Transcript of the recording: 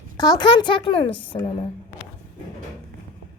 Kalkan takmamışsın ama.